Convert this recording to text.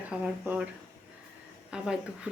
খাওয়ার পর আবার দুপুর।